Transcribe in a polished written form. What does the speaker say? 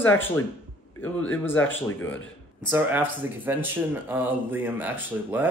It was actually good. And so after the convention, Liam actually left.